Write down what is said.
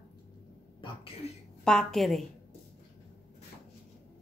Paccheri. Paccheri.